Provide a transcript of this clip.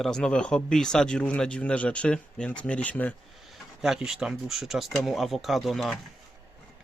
Teraz nowe hobby i sadzi różne dziwne rzeczy, więc mieliśmy jakiś tam dłuższy czas temu awokado na